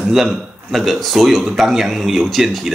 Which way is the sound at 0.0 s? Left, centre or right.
Centre.